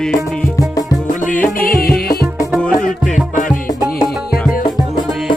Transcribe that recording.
ভুলিনি, ভুলতে পারিনি, আজ ভুলিনি।